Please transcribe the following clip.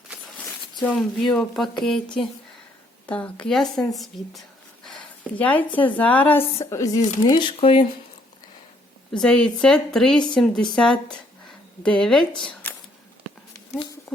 В цьому біопакеті. Так, ясен світ. Яйця зараз зі знижкою за яйце 3,79. Не.